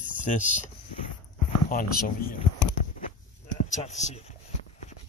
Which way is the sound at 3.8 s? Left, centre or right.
Left.